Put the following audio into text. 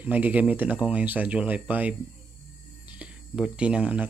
May gagamitin ako ngayon sa July 5. Birthday ng anak.